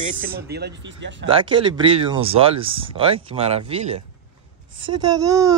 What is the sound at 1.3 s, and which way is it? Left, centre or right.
Speech, centre.